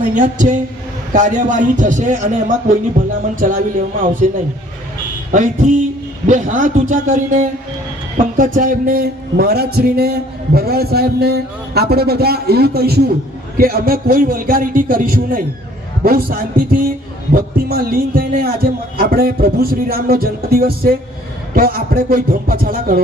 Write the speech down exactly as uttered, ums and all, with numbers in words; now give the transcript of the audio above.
અહીંયા જ છે, કાર્યવાહી થશે અને એમાં કોઈની ભલામણ ચલાવી લેવામાં આવશે નહીં. અહીંથી બે હાથ ઊંચા કરીને પંકજ સાહેબને, મહારાજશ્રીને, ભરવાડ સાહેબને આપણે બધા એવું કહીશું કે અમે કોઈ વલ્ગારિટી કરીશું નહીં. બહુ શાંતિથી ભક્તિમાં લીન થઈને આજે આપણે પ્રભુ શ્રી રામનો જન્મદિવસ છે, તો આપણે કોઈ ધમપછાડા કરવા.